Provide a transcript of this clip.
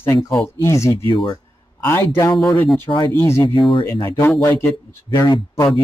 thing called EasyViewer. I downloaded and tried EasyViewer, and I don't like it. It's very buggy.